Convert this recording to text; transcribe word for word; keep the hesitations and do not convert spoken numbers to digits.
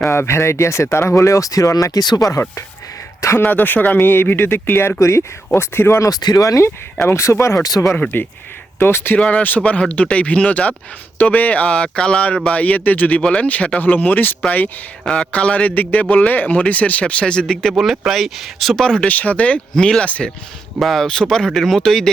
Variety আছে, তারা বলে অস্থির ওয়ান নাকি সুপার হট। তো না দর্শক, আমি এই ভিডিওতে ক্লিয়ার করি, অস্থির ওয়ান অস্থির ওয়ানই এবং super hot super হটই। তো অস্থির ওয়ান আর সুপার হট দুটাই ভিন্ন জাত। তবে কালার বা ইয়েতে যদি বলেন, সেটা হলো মরিচ প্রায় কালারের দিক দিয়ে বললে, মরিচের শেপ সাইজের দিক দিয়ে বললে প্রায় সুপার হটের সাথে মিল আছে বা সুপার হটের মতোই।